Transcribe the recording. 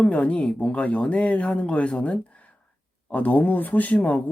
면이 뭔가 연애를 하는 거에서는 너무 소심하고.